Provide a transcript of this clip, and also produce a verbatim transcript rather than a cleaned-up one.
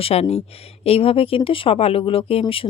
নেই। এইভাবে কিন্তু সব আলুগুলোকে আমি।